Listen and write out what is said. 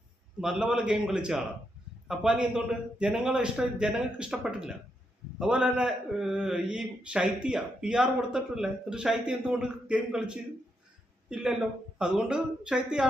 നല്ലപോലെ ഗെയിം കളിച്ച ആളാണ്. അപ്പാനി എന്തുകൊണ്ട് ജനങ്ങൾക്ക് ഇഷ്ടപ്പെട്ടില്ല. അതുപോലെ തന്നെ ഈ ശൈത്യ PR കൊടുത്തിട്ടില്ല. എന്നിട്ട് ശൈത്യ എന്തുകൊണ്ട് ഗെയിം കളിച്ച് ഇല്ലല്ലോ. അതുകൊണ്ട് ശൈത്യ.